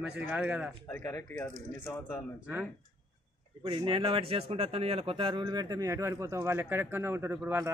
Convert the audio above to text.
మంచిది కాదు కదా. అది కరెక్ట్ కాదు. ఇన్ని సంవత్సరాల నుంచి ఇప్పుడు ఇన్ని ఏళ్ళ వాటి చేసుకుంటా వస్తాను. ఇలా కొత్త రూల్ పెడితే మేము ఎటు పోతాం? వాళ్ళు ఎక్కడెక్కడో ఉంటారు. ఇప్పుడు వాళ్ళు.